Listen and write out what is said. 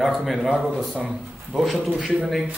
Jako mi je drago da sam došao tu u Šibenik.